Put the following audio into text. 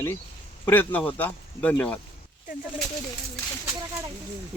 प्रयत्न होता. धन्यवाद. त्यांचा.